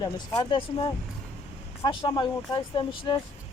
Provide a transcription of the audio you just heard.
Demiş kardeşime haşlama yumurta istemişler.